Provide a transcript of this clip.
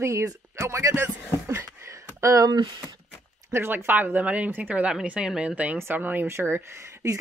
These, oh my goodness. There's like 5 of them. I didn't even think there were that many Sandman things, so I'm not even sure. These